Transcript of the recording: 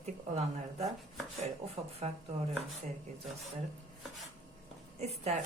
Dik olanları da şöyle ufak ufak doğruyorum sevgili dostlarım. İster